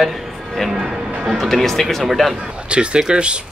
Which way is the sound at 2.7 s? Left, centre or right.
Right.